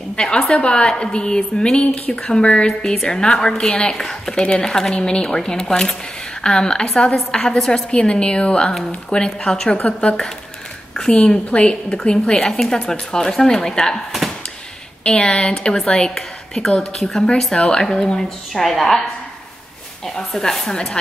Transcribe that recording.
I also bought these mini cucumbers. These are not organic, but they didn't have any mini organic ones. I saw this, I have this recipe in the new Gwyneth Paltrow cookbook, Clean Plate, the Clean Plate, I think that's what it's called or something like that. And it was like pickled cucumber, so I really wanted to try that. I also got some Italian